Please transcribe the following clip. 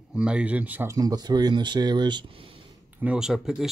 Amazing. So that's number 3 in the series. And I also picked this